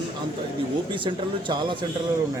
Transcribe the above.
అంత ఇది ఓపీ సెంటర్లు చాలా సెంటర్లలో ఉన్నాయి.